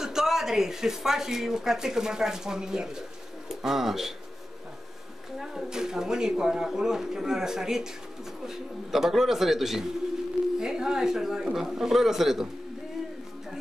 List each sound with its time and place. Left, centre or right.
0.0 s a man's voice: centre
5.4 s a man's voice: centre